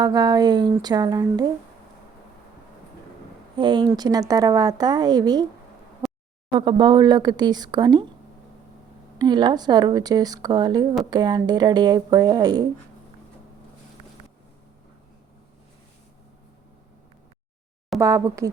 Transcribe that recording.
బాగా వేయించాలండి. వేయించిన తర్వాత ఇవి ఒక బౌల్లోకి తీసుకొని ఇలా సర్వ్ చేసుకోవాలి. ఓకే అండి, రెడీ అయిపోయాయి. బాబుకి.